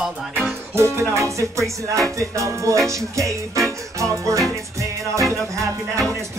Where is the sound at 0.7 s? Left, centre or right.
Right.